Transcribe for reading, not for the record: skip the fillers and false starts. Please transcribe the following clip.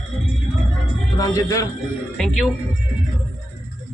Pradhan Jidder, thank you.